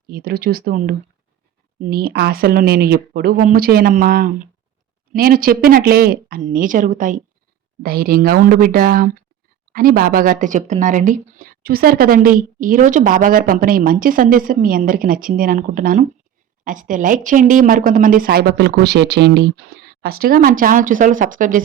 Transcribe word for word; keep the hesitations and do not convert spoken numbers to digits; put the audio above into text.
ఎదురు చూస్తూ ఉండు. నీ ఆశలను నేను ఎప్పుడూ వమ్ము చేయనమ్మా. నేను చెప్పినట్లే అన్నీ జరుగుతాయి. ధైర్యంగా ఉండు బిడ్డా అని బాబాగారితో చెప్తున్నారండి. చూశారు కదండి, ఈరోజు బాబాగారు పంపిన ఈ మంచి సందేశం మీ అందరికీ నచ్చింది అని అనుకుంటున్నాను. నచ్చితే లైక్ చేయండి, మరికొంతమంది సాయి భక్తులకు షేర్ చేయండి. ఫస్ట్గా మన ఛానల్ చూసారు సబ్స్క్రైబ్ చేసి.